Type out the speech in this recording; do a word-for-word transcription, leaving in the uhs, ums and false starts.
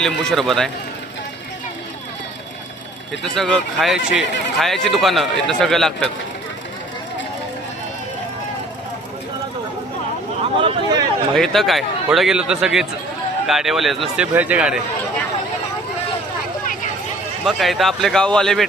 लिंबू सरबत आहे. इथं सगळं खायची खायची दुकानं इथं सगळं लागतात. मग इथं काय पुढं गेलं तर सगळेच गाडेवाले, नुसते भेळचे गाडे. मग काय, इथं आपले गाववाले भेट.